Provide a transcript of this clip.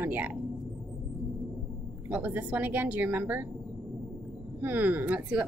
Yet. What was this one again? Do you remember? Let's see what